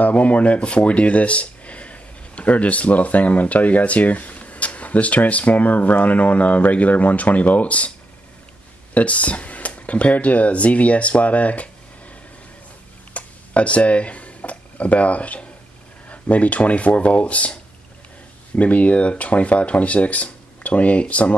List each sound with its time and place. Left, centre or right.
0.0 s speech: left
8.9 s speech: left
13.1 s a sound: left
16.1 s speech: left
18.6 s speech: left